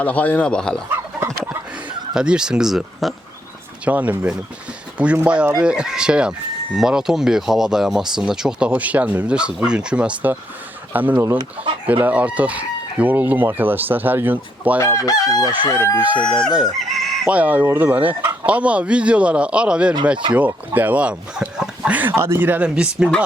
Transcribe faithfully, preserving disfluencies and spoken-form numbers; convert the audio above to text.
Hele hayına bak hele. Ne diyorsun kızım? Ha? Canım benim. Bugün bayağı bir şeyim, maraton bir havadayım aslında. Çok da hoş gelmiyor bilirsiniz. Bugün kümeste emin olun böyle artık yoruldum arkadaşlar. Her gün bayağı bir uğraşıyorum bir şeylerle ya. Bayağı yordu beni. Ama videolara ara vermek yok. Devam. Hadi girelim. Bismillah.